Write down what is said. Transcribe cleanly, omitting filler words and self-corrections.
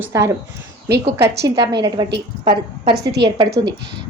చూస్తారు. మీకు ఖచ్చితమైనటువంటి పరిస్థితి ఏర్పడుతుంది.